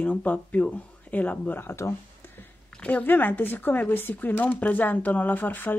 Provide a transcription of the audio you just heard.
Un po' più elaborato. E ovviamente, siccome questi qui non presentano la farfallina